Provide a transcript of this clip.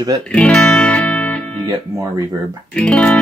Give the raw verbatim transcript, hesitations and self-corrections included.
A bit, you get more reverb.